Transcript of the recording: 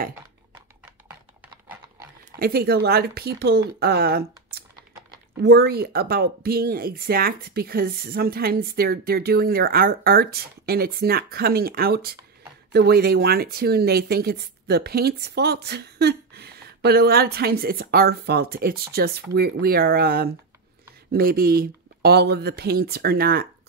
I think a lot of people worry about being exact because sometimes they're doing their art and it's not coming out the way they want it to, and they think it's the paint's fault. But a lot of times it's our fault. It's just we are maybe all of the paints are not